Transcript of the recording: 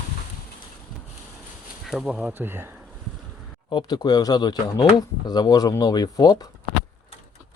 Ще багато є. Оптику я вже дотягнув, завожу в новий ФОП.